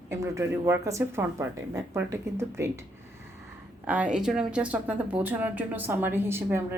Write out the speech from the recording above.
Embroidery work আছে front পার্টে, back পার্টে কিন্তু প্রিন্ট। আর এই জন্য আমি জাস্ট আপনাদের বোঝানোর জন্য সামারি হিসেবে আমরা।